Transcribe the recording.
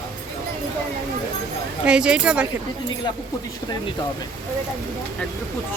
এই যে এইটা দেখেন। নিয়ে গেলে আপু 2500 টাকা নিতে হবে, একদম।